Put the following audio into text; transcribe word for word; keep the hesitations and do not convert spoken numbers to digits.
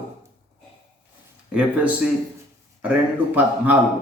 ఎఫెసీ రెండు పద్నాలుగు.